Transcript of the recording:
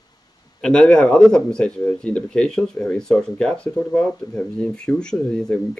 And then we have other type of mutations. We have gene duplications, we have insertion gaps we talked about, we have gene fusions, genes that